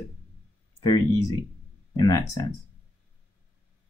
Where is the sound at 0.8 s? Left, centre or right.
Centre.